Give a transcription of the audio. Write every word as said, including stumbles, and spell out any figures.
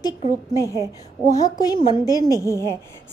रूप में है, वहाँ कोई मंदिर नहीं है।